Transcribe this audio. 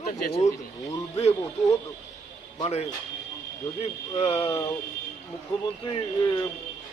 বলবে মতো মানে যদি মুখ্যমন্ত্রী।